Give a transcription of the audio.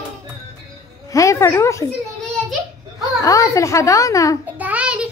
هيا فروحي. الهدية دي هو في الحضانة. اداها لي.